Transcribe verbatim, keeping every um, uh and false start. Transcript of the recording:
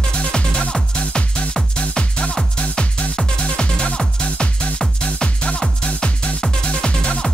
(no speech)